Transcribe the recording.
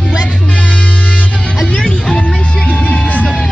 Webs from that. I literally, my shirt is literally soaked.